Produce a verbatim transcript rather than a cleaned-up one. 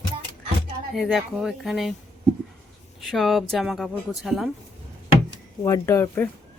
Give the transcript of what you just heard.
এই দেখো, এখানে সব জামা কাপড় গুছালাম ওয়ার্ডরোবে।